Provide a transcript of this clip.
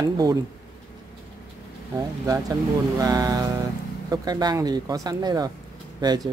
Bùn. Đấy, giá chắn bùn và khớp các đăng thì có sẵn đây rồi. Về chỉ.